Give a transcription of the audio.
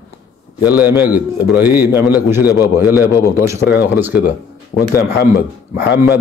يلا يا ماجد، إبراهيم اعمل لك و share يا بابا، يلا يا بابا ما تقعدش تتفرج علينا وخلاص كده. وانت يا محمد، محمد.